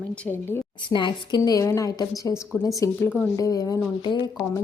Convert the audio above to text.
చేయండి. స్నాక్స్ కింద ఏమైనా ఐటమ్స్ చేసుకుని సింపుల్గా ఉండేవి ఏమైనా ఉంటే కామెంట్.